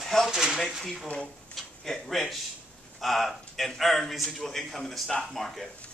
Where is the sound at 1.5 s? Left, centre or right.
Centre.